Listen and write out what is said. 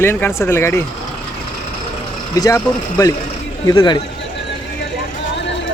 ಏನು ಕಾಣಿಸ್ತದಲ್ಲ ಗಾಡಿ, ಬಿಜಾಪುರ್ ಹುಬ್ಬಳ್ಳಿ ಇದು ಗಾಡಿ.